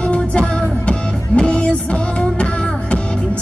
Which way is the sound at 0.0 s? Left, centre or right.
Left.